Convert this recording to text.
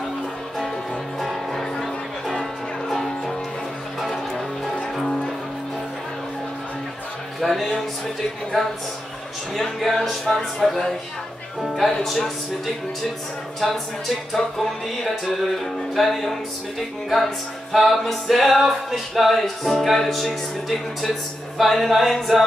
Kleine Jungs mit dicken Guns spielen gerne Schwanzvergleich. Geile Chicks mit dicken Tits tanzen TikTok um die Wette. Kleine Jungs mit dicken Guns haben es sehr oft nicht leicht. Geile Chicks mit dicken Tits weinen einsam.